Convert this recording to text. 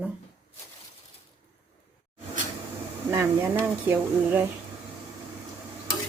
น้ำยานางเขียวอือเลย